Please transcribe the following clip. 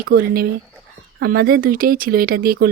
করে নেবে। আমাদের দুইটাই ছিল, এটা দিয়ে করলে।